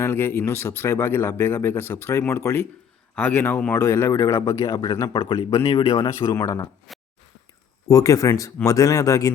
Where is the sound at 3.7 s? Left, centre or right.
Left.